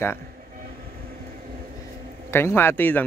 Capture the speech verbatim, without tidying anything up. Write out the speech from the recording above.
Cả. Cánh hoa tuy rằng.